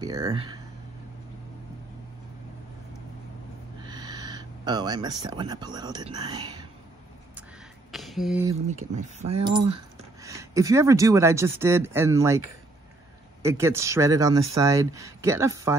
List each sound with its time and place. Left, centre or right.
0.0 s speech: centre
3.8 s speech: centre
7.9 s a sound: centre
8.6 s speech: right